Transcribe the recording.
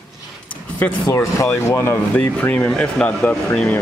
Fifth floor is probably one of the premium, if not the premium